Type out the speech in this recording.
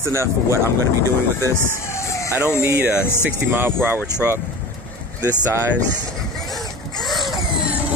Enough for what I'm going to be doing with this. I don't need a 60 mile per hour truck this size.